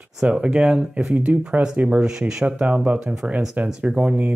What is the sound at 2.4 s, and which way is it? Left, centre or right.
Speech, right.